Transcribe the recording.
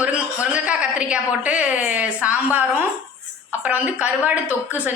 முருங்கைக்காய் கத்திரிக்காய் போட்டு சாம்பாரும் அப்புறம் வந்து கருவாடு தொக்கு.